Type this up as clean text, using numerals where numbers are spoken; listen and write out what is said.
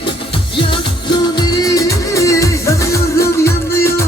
Yaktın beni, yanıyorum yanıyorum.